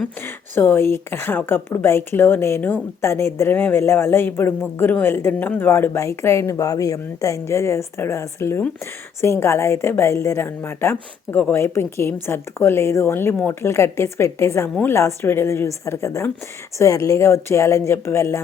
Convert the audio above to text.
So ఇక్కడ ఒకప్పుడు బైక్లో నేను తను ఇద్దరమే వెళ్ళేవాళ్ళం, ఇప్పుడు ముగ్గురు వెళ్తున్నాం. వాడు బైక్ రైడ్ని బాబు ఎంత ఎంజాయ్ చేస్తాడు అసలు. సో ఇంకా అలా అయితే బయలుదేరాం అనమాట. ఇంకొక వైపు ఇంకేం సర్దుకోలేదు, ఓన్లీ మూటలు కట్టేసి పెట్టేశాము. లాస్ట్ వీడియోలో చూసారు కదా. సో ఎర్లీగా వచ్చేయాలని చెప్పి వెళ్ళాము.